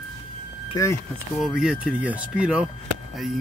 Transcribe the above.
Okay, let's go over here to the speedo. You